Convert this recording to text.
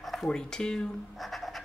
42.